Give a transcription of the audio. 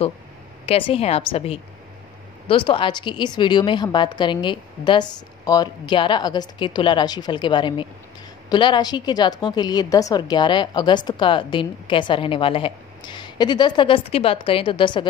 कैसे हैं आप सभी दोस्तों? आज की इस वीडियो में हम बात करेंगे 10 और 11 अगस्त के तुला राशि फल के बारे में। तुला राशि के जातकों के लिए 10 और 11 अगस्त का दिन कैसा रहने वाला है। यदि 10 अगस्त की बात करें तो 10 अगस्त।